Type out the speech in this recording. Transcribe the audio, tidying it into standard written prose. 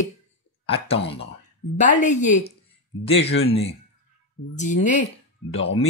Attendre. Balayer. Déjeuner. Dîner. Dormir.